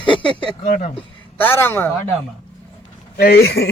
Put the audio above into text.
તારામાં. પાડામાં.